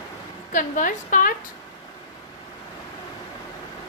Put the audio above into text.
Converse part.